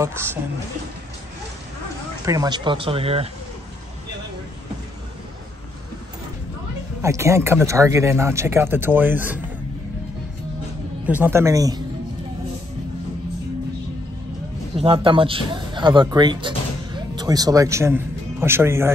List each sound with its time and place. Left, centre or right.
0.0 s speech: centre
2.2 s speech: centre
7.0 s speech: centre
11.1 s speech: centre
14.8 s speech: centre